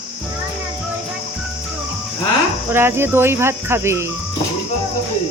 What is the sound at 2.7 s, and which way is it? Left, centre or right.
Cricket, centre.